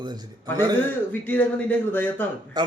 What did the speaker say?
പക്ഷേ ഇത് ഫിറ്റ് ചെയ്തേക്കുന്നത് നിന്റെ ഹൃദയത്താണ്.